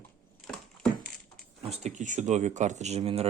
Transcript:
Ось такі чудові картриджі.